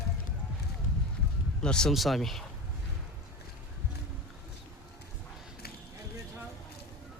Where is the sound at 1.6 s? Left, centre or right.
Centre.